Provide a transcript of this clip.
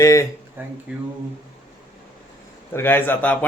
Thank you. तर guys, आता आपण.